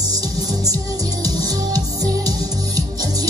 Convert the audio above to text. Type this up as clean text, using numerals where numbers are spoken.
Tell you how I feel, but you.